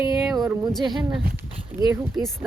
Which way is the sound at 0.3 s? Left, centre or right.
Centre.